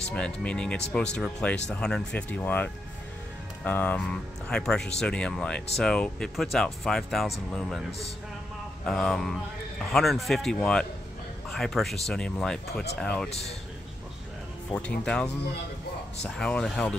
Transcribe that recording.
Meaning it's supposed to replace the 150 watt high pressure sodium light. So it puts out 5,000 lumens. 150 watt high pressure sodium light puts out 14,000. So how the hell does